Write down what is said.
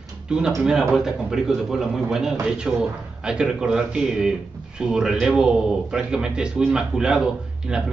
Tuvo una primera vuelta con Pericos de Puebla muy buena. De hecho, hay que recordar que su relevo prácticamente estuvo inmaculado en la primera.